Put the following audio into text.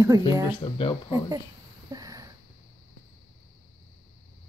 Fingers of nail polish.